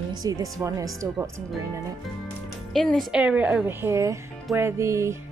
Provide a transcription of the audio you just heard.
You see this one has still got some green in it. In this area over here where the